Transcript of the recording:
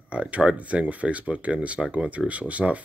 I tried the thing with Facebook and it's not going through, so it's not